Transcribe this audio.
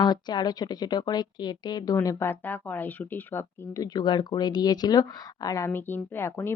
হচ্ছে আরও ছোটো ছোটো করে কেটে ধনেপাতা, কড়াইশুঁটি সব কিন্তু জোগাড় করে দিয়েছিল। আর আমি কিন্তু এখনই।